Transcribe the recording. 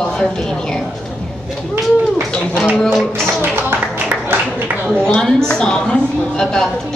For being here. I wrote one song about the